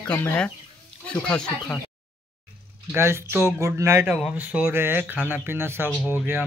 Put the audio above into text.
कम है, सूखा सूखा। गाइस तो गुड नाइट, अब हम सो रहे हैं, खाना पीना सब हो गया।